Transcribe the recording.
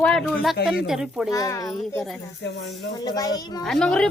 वाढू लागतं ना ते रिपोर्ट हे करायला. म्हणलं बाई. आणि मग.